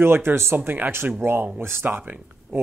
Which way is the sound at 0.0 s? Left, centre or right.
Right.